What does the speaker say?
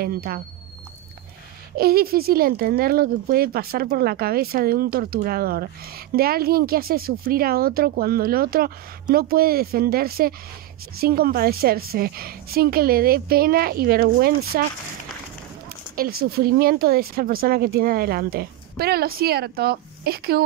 Es difícil entender lo que puede pasar por la cabeza de un torturador, de alguien que hace sufrir a otro cuando el otro no puede defenderse sin compadecerse, sin que le dé pena y vergüenza el sufrimiento de esa persona que tiene adelante. Pero lo cierto es que hubo